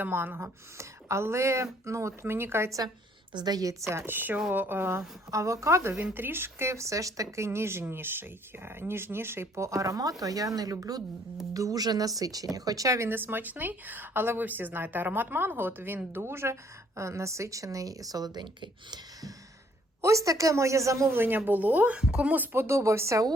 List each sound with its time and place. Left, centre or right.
0.0 s speech: right
0.8 s speech: right
3.3 s speech: right
4.1 s speech: right
6.1 s speech: right
13.1 s speech: right
20.0 s speech: right
21.1 s speech: right; by 22.3 s centre
22.3 s speech: right
22.6 s speech: right